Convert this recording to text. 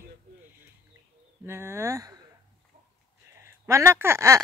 Nah, mana Kak?